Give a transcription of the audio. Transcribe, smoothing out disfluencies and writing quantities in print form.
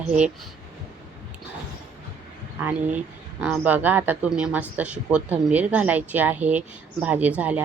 आहे. आणि बघा आता तुम्ही मस्त अशी कोथिंबीर घालायची आहे भाजी झाल्या.